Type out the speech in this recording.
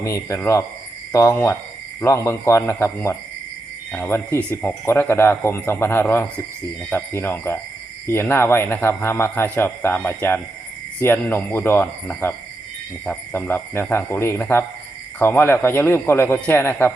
นี่เป็นรอบต่องวดล่องเบิงกรนะครับงวด วันที่ 16 กรกฎาคม 2564 นะครับพี่น้องก็พิจารณาไว้นะครับหามาค่าชอบตามอาจารย์เซียนหนุ่มอุดรนะครับ นี่ครับสำหรับแนวทางตัวเลขนะครับ เข้ามาแล้วก็อย่าลืมกดไลค์กดแชร์นะครับ